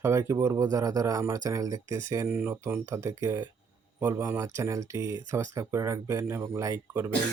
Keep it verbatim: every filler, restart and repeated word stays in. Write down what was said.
সবাইকে বলবো, যারা যারা আমার চ্যানেল দেখতেছেন নতুন, তাদেরকে বলবো আমার চ্যানেলটি সাবস্ক্রাইব করে রাখবেন এবং লাইক করবেন।